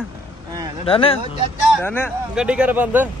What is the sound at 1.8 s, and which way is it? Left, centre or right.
A man's voice, centre.